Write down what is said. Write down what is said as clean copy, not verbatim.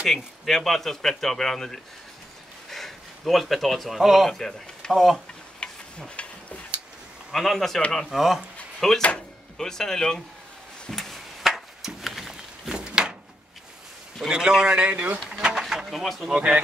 Det är bara att sprätta över. Han är dåligt betalt så han. Hallå? Dåliga kläder. Hallå? Han andas gör han. Ja. Pulsen är lugn. Och du klarar det du? Då måste Okej.